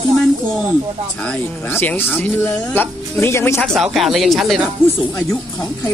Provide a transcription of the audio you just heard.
ที่มั่นคง ใช่ครับ เสียง ทำเลย รับนี่ยังไม่ชักเสาอากาศเลยยังชัดเลยเนาะ ผู้สูงอายุของไทย